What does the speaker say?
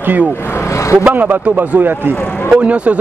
Yo kobanga bato bazoya te, oyo nyonso.